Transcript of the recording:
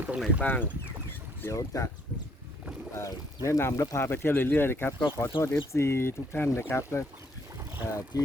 ตรงไหนบ้าง เดี๋ยวจะ แนะนำและพาไปเที่ยวเรื่อยๆนะครับ ก็ขอโทษ FC ทุกท่านนะครับและ ที่